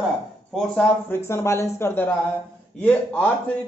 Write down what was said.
रहा है? Force of friction balance कर दे रहा है। ये अर्थ।